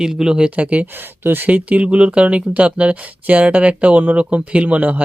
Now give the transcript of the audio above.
তিলগুলো হয়ে থাকে। তো সেই তিলগুলোর কারণে কিন্তু আপনার চেহারাটার একটা অন্যরকম ফিল মনে হয়।